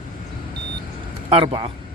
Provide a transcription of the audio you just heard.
4.